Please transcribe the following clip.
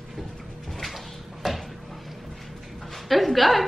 It's good.